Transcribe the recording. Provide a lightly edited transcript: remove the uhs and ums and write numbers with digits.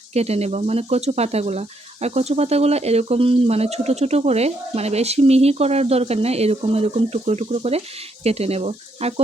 কেটে নেব, মানে কচু পাতাগুলা। আর কচু পাতাগুলো এরকম মানে ছোট ছোট করে, মানে বেশি মিহি করার দরকার নাই, এরকম এরকম টুকরো টুকরো করে কেটে নেব। আর।